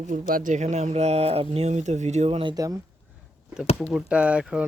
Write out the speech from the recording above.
পুকুর পাড় যেখানে আমরা নিয়মিত ভিডিও বানাইতাম, তো পুকুরটা এখন।